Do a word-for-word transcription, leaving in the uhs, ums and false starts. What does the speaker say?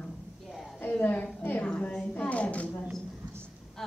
Yeah. Hey there. Hey, everybody. Hi, everybody.